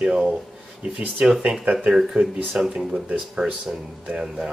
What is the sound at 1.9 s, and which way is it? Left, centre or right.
Speech, centre.